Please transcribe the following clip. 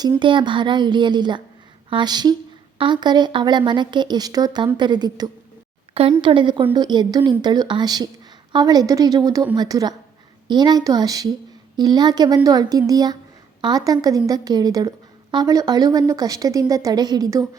ಚಿಂತೆಯ ಭಾರ ಇಳಿಯಲಿಲ್ಲ. ಆಶಿ? ಆ ಕರೆ ಅವಳ ಮನಕ್ಕೆ ಎಷ್ಟೋ ತಂಪೆರೆದಿತ್ತು. ಕಣ್ತೊಳೆದುಕೊಂಡು ಎದ್ದು ನಿಂತಳು ಆಶಿ. ಅವಳೆದುರಿರುವುದು ಮಧುರ. ಏನಾಯ್ತು ಆಶಿ? ಇಲ್ಯಾಕೆ ಬಂದು ಅಳ್ತಿದ್ದೀಯಾ? ಆತಂಕದಿಂದ ಕೇಳಿದಳು. ಅವಳು ಅಳುವನ್ನು ಕಷ್ಟದಿಂದ ತಡೆಹಿಡಿದು.